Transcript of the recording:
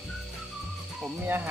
ผมมีอาหาร